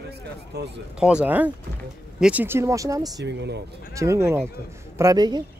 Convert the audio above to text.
Toza. Toza, ha? Nechinchi yil mashinamiz? 2016. 2016. Пробег i?